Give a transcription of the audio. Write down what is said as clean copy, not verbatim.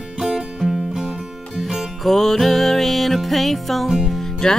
Quarter in a payphone.